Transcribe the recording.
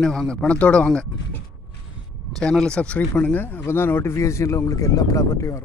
வாங்க, பணத்தோடு வாங்க. சேனலை சப்ஸ்கிரைப் பண்ணுங்கள். அப்போ தான் நோட்டிஃபிகேஷனில் உங்களுக்கு எல்லா ப்ராப்பர்ட்டியும் வரும்.